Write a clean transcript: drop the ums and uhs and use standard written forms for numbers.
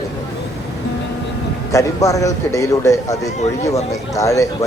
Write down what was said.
കരിമ്പാറകൾക്കിടയിലൂടെ അത് ഒഴുകി വന്ന് താഴെ.